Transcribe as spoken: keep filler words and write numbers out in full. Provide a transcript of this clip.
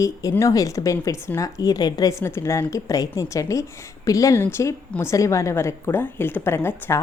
ఎన్నో health benefits ఉన్న ఈ రెడ్ రైస్ను తినడానికి ప్రయత్నించండి. పిల్లల నుంచి ముసలి వాళ్ళ వరకు కూడా హెల్త్ పరంగా చాలా.